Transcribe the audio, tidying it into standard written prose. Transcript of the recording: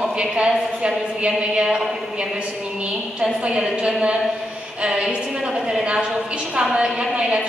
Opiekę, socjalizujemy je, opiekujemy się nimi, często je leczymy, jeździmy do weterynarzów i szukamy jak najlepszych.